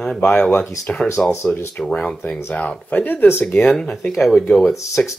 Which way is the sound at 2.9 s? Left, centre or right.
Left.